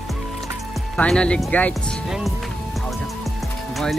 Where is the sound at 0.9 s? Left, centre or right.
Centre.